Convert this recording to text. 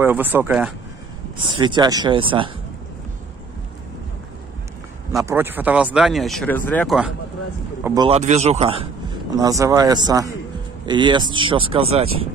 Высокое, светящееся. Напротив этого здания, через реку, была движуха. Называется «Есть что сказать».